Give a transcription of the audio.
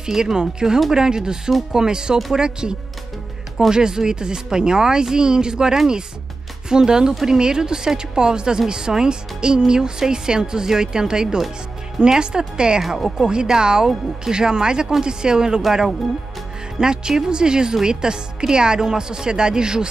Afirmam que o Rio Grande do Sul começou por aqui, com jesuítas espanhóis e índios guaranis, fundando o primeiro dos 7 povos das missões em 1682. Nesta terra ocorrida algo que jamais aconteceu em lugar algum, nativos e jesuítas criaram uma sociedade justa.